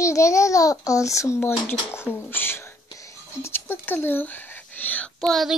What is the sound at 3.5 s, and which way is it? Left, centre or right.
Speech, left.